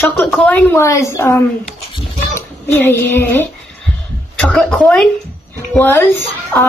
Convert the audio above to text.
Chocolate coin was, yeah. Chocolate coin was,